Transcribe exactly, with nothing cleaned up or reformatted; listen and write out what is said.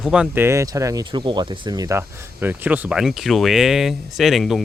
후반대에 차량이 출고가 됐습니다. 키로수 만 킬로의 새 냉동.